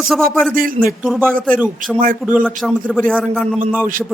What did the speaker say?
നഗരസഭാ പരിധിയിൽ നെട്ടൂർ ഭാഗത്തെ രൂക്ഷമായ കുടിവെള്ളക്ഷാമത്തിന് പരിഹാരം കാണണമെന്നാവശ്യപ്പെട്ട്.